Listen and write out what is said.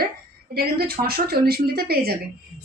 এটা কিন্তু 640 মিলিতে পেয়ে যাবে।